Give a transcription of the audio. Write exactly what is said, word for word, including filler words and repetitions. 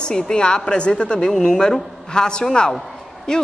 Esse item A apresenta também um número racional. E